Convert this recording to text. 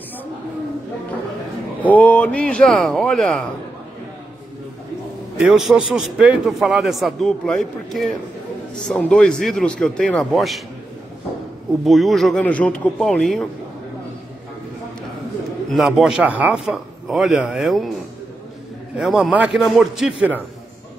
Ô Ninja, olha, eu sou suspeito falar dessa dupla aí porque são dois ídolos que eu tenho na bocha. O Buiú jogando junto com o Paulinho. Na bocha Rafa, olha, é uma máquina mortífera.